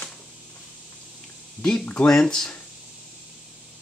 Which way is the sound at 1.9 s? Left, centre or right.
Centre.